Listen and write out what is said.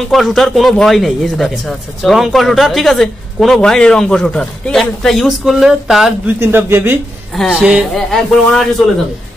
কষ ওঠার কোনো ভয় নেই। এই যে দেখেন, রং কষ ওঠার, ঠিক আছে, কোনো ভয় নেই রং কষ ওঠার, ঠিক আছে। একটা ইউজ করলে তার দুই তিনটা বেবি সে একবার অনায়াসে চলে যাবে।